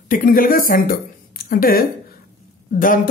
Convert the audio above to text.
టెక్నికల్గా సెంట్ అంటే దాని.